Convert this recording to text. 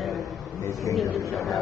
His kingdom shall have